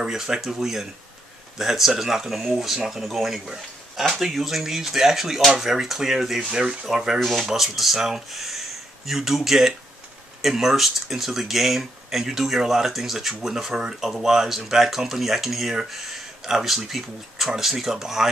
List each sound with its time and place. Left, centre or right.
0.0 s speech: centre
6.5 s speech: right
6.9 s speech: centre
7.2 s speech: centre